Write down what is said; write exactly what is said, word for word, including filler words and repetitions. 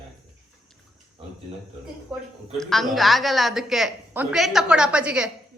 ಅವ್ನು ತಿನ್ನಕ್ಕೆ. ಹಂಗ ಆಗಲ್ಲ ಅದಕ್ಕೆ. ಒಂದ್ ಪ್ಲೇಟ್ ತಕ್ಕೊಡು ಅಪ್ಪಾಜಿಗೆ.